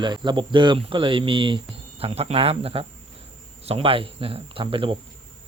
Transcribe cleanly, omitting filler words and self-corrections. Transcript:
เลย ระบบเดิมก็เลยมีถังพักน้ำนะครับ2ใบนะครับทำเป็นระบบ